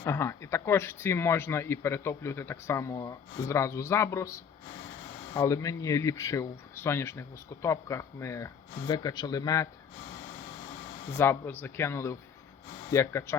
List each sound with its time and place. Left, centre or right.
0.0 s speech: centre
11.1 s speech: centre